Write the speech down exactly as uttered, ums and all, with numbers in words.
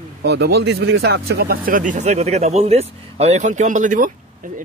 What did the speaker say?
অঁ, double dish বুলি কৈছে, আঠ চকা পাঁচ চকা ডিছ আছে, গতিকে ডাবল ডিছ। আৰু এইখন কিমান পালে দিব?